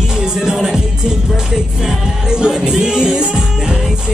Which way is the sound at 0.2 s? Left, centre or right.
Centre.